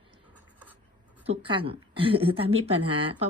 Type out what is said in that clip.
ทุกครั้ง ถ้ามีปัญหา